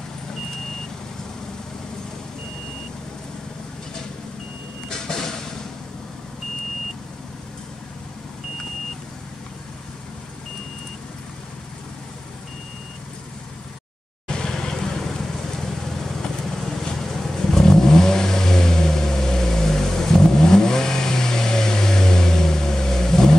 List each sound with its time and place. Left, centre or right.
4.8 s vehicle: centre
14.2 s vehicle: centre